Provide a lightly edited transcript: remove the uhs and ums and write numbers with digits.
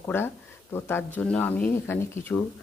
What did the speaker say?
পকোড়া। তো তার জন্য আমি এখানে কিছু